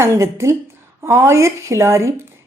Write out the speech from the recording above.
சங்கத்தில் ஆயர் ஹிலாரி.